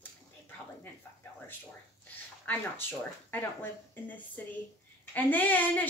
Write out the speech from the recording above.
They probably meant $5 store. I'm not sure. I don't live in this city. And then